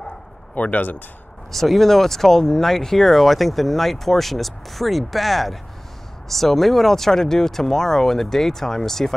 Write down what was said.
Or doesn't. So even though it's called NightHero, I think the night portion is pretty bad. So maybe what I'll try to do tomorrow in the daytime is see if I